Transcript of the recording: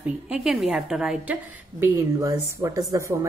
B. Again we have to write B inverse. What is the formula?